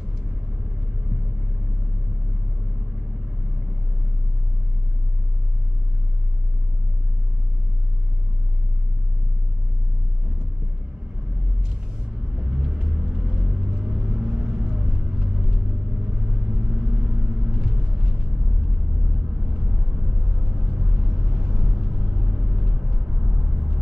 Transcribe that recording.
(no speech)